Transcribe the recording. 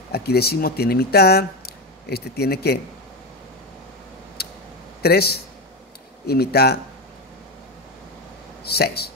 Aquí decimos tiene mitad, este tiene que 3 y mitad 6.